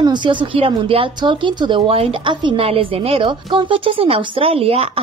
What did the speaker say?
Anunció su gira mundial Talking to the Wind a finales de enero, con fechas en Australia,